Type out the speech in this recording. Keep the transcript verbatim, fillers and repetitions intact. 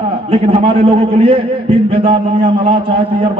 लेकिन हमारे लोगों के लिए बिन बेदार नुनिया मला चाहे।